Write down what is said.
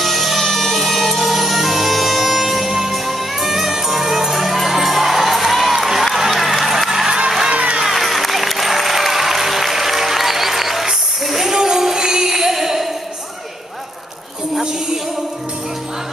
Sé que no lo quieres como yo.